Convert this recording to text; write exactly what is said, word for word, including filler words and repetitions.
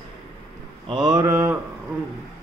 और।